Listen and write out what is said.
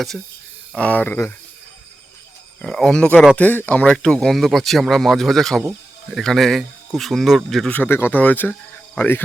আছে। আর অন্ধকার রাতে আমরা একটু গন্ধ পাচ্ছি, আমরা মাছ ভাজা খাবো। এখানে খুব সুন্দর জেঠুর সাথে কথা হয়েছে। আর এখানে।